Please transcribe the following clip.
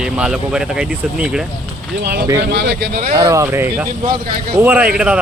हे मालक वगैरे तर काही दिसत नाही इकडे. अरे बापरे, का उभं राहा इकडे दादा.